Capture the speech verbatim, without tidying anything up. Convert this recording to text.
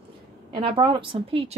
And I brought up some peaches.